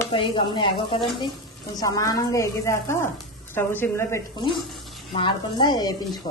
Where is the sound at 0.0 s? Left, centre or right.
Centre.